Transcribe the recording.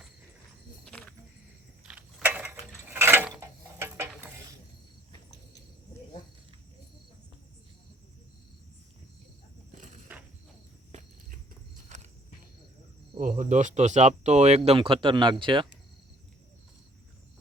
ઓહો દોસ્તો, સાપ તો એકદમ ખતરનાક છે.